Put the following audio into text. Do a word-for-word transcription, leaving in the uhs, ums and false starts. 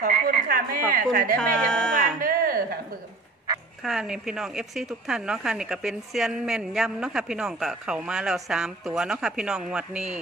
ขอบคุณค่ะแม่ ขอบคุณ ค่ะเดี๋ยวแม่อย่าเพิ่งวางเด้อค่ะฝึก ค่ะนี่พี่น้อง FC ทุกท่านเนาะค่ะนี่ก็เป็นเซียนแม่นยำเนาะค่ะพี่น้องก็เข้ามาแล้วสามตัวเนาะค่ะพี่น้องงวดนี้